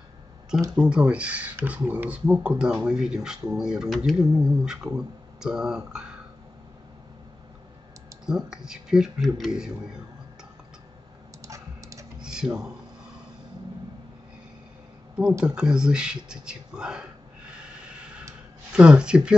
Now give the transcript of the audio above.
Так, ну давайте посмотрим сбоку. Да, мы видим, что мы ерундили мы немножко вот так. Так, и теперь приблизим ее вот так вот. Все. Ну, такая защита типа. Так, теперь.